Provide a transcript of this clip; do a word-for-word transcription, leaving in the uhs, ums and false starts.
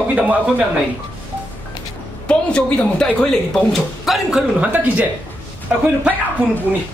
ꯒꯤꯗꯃꯛ ꯑꯩꯈꯣꯏ ꯃꯌꯥꯝ ꯂꯩꯔꯤ। ꯄꯥꯕꯨꯡꯆꯧꯒꯤꯗꯃꯛꯇ ꯑꯩꯈꯣꯏ ꯂꯩꯔꯤ। ꯄꯥꯕꯨꯡꯆꯧ ꯀꯔꯤꯝ ꯈꯜꯂꯨꯅꯨ, ꯍꯟꯗꯛꯀꯤꯁꯦ ꯑꯩꯈꯣꯏꯅ ꯐꯩꯔꯥ ꯄꯨꯅ ꯄꯨꯅꯤ।